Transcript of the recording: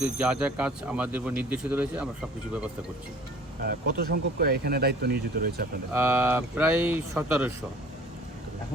যা যা কাজ আমাদের উপর নির্দেশিত রয়েছে, আমরা সব কিছু ব্যবস্থা করছি। কত সংখ্যক এখানে দায়িত্ব নিয়োজিত রয়েছে আপনাদের? প্রায় 1700।